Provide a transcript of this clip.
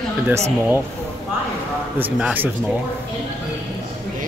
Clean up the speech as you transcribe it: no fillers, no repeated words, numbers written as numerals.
In this mall, this massive mall.